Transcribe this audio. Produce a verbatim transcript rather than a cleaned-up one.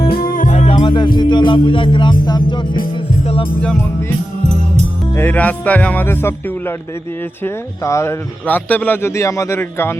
এটা আমাদের শীতলা পূজা গ্রাম শ্যামচক শ্রী শ্রী শীতলা পূজা মন্দির। এই রাস্তায় আমাদের সব টিউবলাইট দিয়ে দিয়েছে। তার রাত্রেবেলা যদি আমাদের গান।